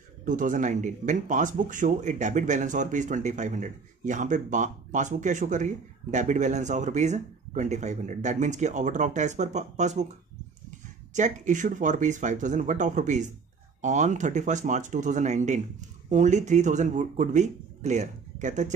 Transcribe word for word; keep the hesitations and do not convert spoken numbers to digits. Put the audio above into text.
two thousand nineteen when passbook show a debit balance of rupees twenty five hundred. यहाँ पे passbook क्या show कर रही है? Debit balance of rupees twenty five hundred. That means कि overdraft as per passbook. Cheque issued for rupees five thousand but of rupees on thirty first March two thousand nineteen only three thousand could be clear. कहता है।